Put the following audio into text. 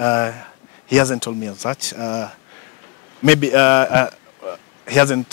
He hasn't told me as such. Maybe he hasn't.